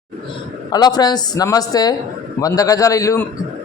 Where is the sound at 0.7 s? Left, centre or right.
Centre.